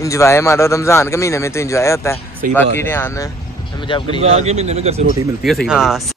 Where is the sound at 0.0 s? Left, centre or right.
Centre.